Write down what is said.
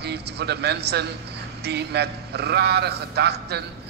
Heeft u voor de mensen die met rare gedachten.